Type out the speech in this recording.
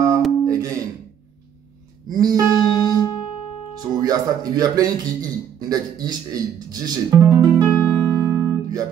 Again. Mi. So we are playing key E in the G shape. We are